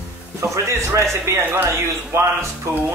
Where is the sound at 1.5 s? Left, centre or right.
Right.